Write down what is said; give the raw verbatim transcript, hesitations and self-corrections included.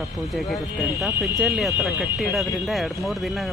ಪೂಜೆಗಿರುತ್ತೆ ಅಂತ. ಫ್ರಿಜ್ಜಲ್ಲಿ ಆ ಥರ ಕಟ್ಟಿಡೋದ್ರಿಂದ ಎರಡು ಮೂರು ದಿನ.